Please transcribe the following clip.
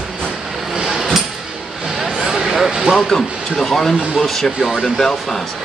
Welcome to the Harland and Wolff Shipyard in Belfast.